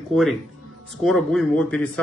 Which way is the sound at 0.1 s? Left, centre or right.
Centre.